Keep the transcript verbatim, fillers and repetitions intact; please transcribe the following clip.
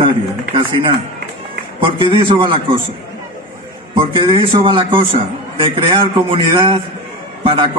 Casi nada. Porque de eso va la cosa. Porque de eso va la cosa, de crear comunidad para.